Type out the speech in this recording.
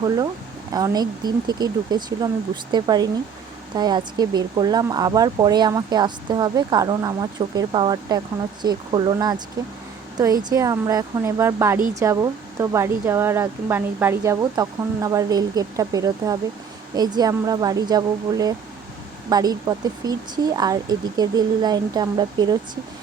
হলো। অনেক দিন থেকেই ঢুকেছিল, আমি বুঝতে পারিনি, তাই আজকে বের করলাম। আবার পরে আমাকে আসতে হবে, কারণ আমার চোখের পাওয়ারটা এখনও চেক হলো না আজকে। তো এই যে আমরা এখন এবার বাড়ি যাব। তো বাড়ি যাওয়ার আগে বাড়ি যাব, তখন আবার রেল গেটটা পেরোতে হবে। এই যে আমরা বাড়ি যাব বলে বাড়ির পথে ফিরছি, আর এদিকে রেল লাইনটা আমরা পেরোচ্ছি।